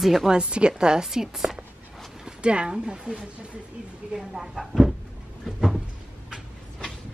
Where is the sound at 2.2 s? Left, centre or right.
Right.